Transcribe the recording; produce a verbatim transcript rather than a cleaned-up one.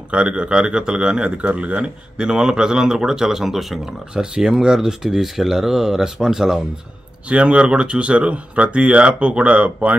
కార్య కార్యకర్తలు కానీ అధికారులు కానీ. దీనివల్ల ప్రజలందరూ కూడా చాలా సంతోషంగా ఉన్నారు. సార్, సీఎం గారి దృష్టి తీసుకెళ్లారు, రెస్పాన్స్ ఎలా ఉంది సార్? సీఎం గారు కూడా చూశారు, ప్రతి యాప్ కూడా పాయింట్.